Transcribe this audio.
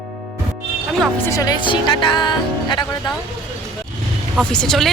আমি অফিসে চলে এসেছি, টাটা টাটা করে দাও। অফিসে চলে।